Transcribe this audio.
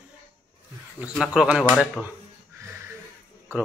Lason akrok ane varet po. Krok.